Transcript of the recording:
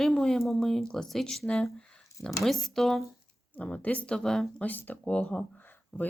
Отримуємо ми класичне намисто аметистове ось такого виду.